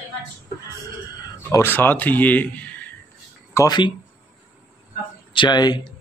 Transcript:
और साथ ही ये कॉफ़ी, चाय।